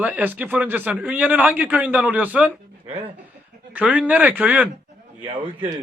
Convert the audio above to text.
Eski fırıncısın. Ünye'nin hangi köyünden oluyorsun? He? Köyün nere köyün? Yavuköy.